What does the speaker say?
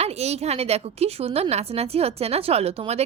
আর এইখানে দেখো কি সুন্দর নাচানাচি হচ্ছে না, চলো তোমাদের।